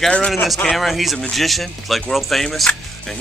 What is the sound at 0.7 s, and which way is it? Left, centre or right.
Speech, centre.